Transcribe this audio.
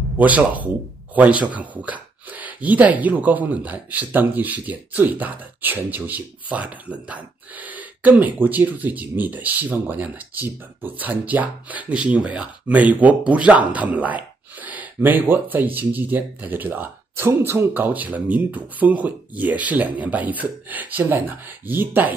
我是老胡，欢迎收看胡侃。一带一路高峰论坛是当今世界最大的全球性发展论坛，跟美国接触最紧密的西方国家呢，基本不参加，那是因为啊，美国不让他们来。美国在疫情期间，大家知道啊，匆匆搞起了民主峰会，也是2年半一次。现在呢，一带。